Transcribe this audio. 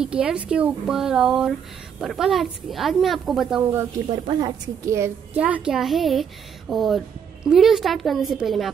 Cares के ऊपर और पर्पल हार्ट्स की। आज मैं आपको बताऊंगा कि पर्पल हार्ट्स की केयर क्या क्या है। और वीडियो स्टार्ट करने से पहले मैं।